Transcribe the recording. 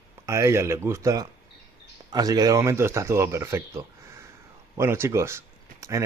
A ellas les gusta, así que de momento está todo perfecto. Bueno, chicos, en